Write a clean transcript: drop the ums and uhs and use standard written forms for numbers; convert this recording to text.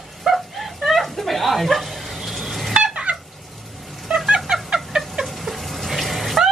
It's in my eye.